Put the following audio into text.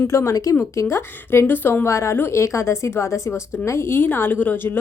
దీంట్లో మనకి ముఖ్యంగా 2 సోమవారాలు, ఏకాదశి, ద్వాదశి వస్తున్నాయి. ఈ 4 రోజుల్లో.